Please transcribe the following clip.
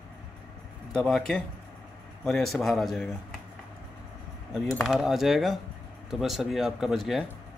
दबा के, और ये ऐसे बाहर आ जाएगा। अब ये बाहर आ जाएगा तो बस अब ये आपका बज गया है।